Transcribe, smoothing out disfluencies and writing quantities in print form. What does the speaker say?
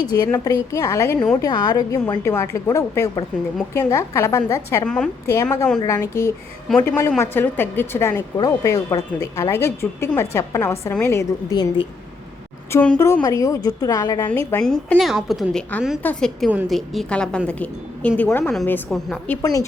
జీర్ణక్రియకి, అలాగే నోటి ఆరోగ్యం వంటి వాటికి కూడా ఉపయోగపడుతుంది. ముఖ్యంగా కలబంద చర్మం తేమగా ఉండడానికి, మొటిమలు మచ్చలు తగ్గించడానికి కూడా ఉపయోగపడుతుంది. అలాగే జుట్టుకి మరి చెప్పని అవసరమే లేదు. దీనిది చుండ్రు మరియు జుట్టు రాలడాన్ని వెంటనే ఆపుతుంది. అంత శక్తి ఉంది ఈ కలబందకి. ఇది కూడా మనం వేసుకుంటున్నాం. ఇప్పుడు నేను.